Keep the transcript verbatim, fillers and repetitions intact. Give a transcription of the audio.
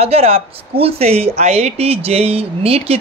अगर आप स्कूल से ही आई I T, J E E, NEET की।